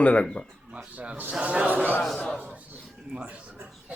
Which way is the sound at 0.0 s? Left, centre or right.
Left.